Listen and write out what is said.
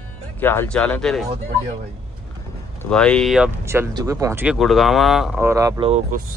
क्या हाल चाल है तेरे? बहुत बढ़िया भाई। तो भाई अब चल चुके, पहुंच गए गुड़गांवा और आप लोगों को।